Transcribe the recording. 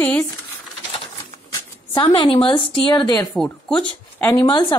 Is some animals tear their food. कुछ animals.